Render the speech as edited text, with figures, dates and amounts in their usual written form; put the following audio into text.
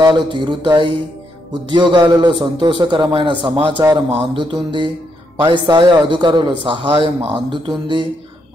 తీరుతాయి. ఉద్యోగాలలో సంతోషకరమైన సమాచారం అందుతుంది. పై స్థాయి అధికారుల సహాయం అందుతుంది.